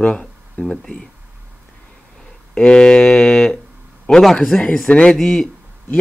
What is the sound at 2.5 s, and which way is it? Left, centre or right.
Speech, centre.